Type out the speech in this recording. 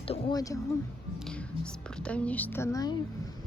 До одягу, спортивні штани.